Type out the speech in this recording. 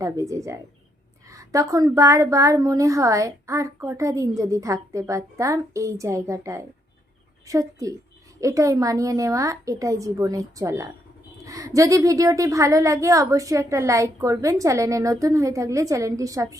বেজে যায়। তখন বারবার মনে হয় আর কটা দিন যদি থাকতে পারতাম এই জায়গাটায়। সত্যি এটাই মানিয়ে নেওয়া, এটাই জীবনের চলা। যদি ভিডিওটি ভালো লাগে অবশ্যই একটা লাইক করবেন। চ্যানেলে নতুন হয়ে থাকলে চ্যানেলটি সাবস্ক্রাইব।